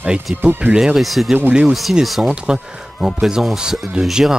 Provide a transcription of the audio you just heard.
A été populaire et s'est déroulée au Ciné-Centre en présence de Gérard.